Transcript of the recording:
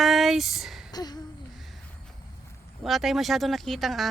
Guys, wala tayong masyadong nakitang.